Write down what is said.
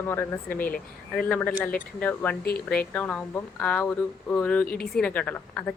എന്ന് പറയുന്ന സിനിമയിലെ അതിൽ നമ്മുടെ ലല്ലേട്ടന്റെ വണ്ടി ബ്രേക്ക് ഡൗൺ ആകുമ്പം ആ ഒരു ഇടി സീനൊക്കെ ഉണ്ടല്ലോ, അതൊക്കെ.